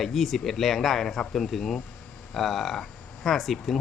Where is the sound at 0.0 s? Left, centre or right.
Centre.